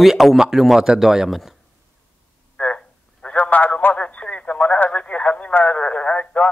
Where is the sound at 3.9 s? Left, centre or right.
Left.